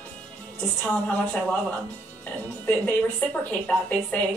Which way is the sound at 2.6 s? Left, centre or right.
Centre.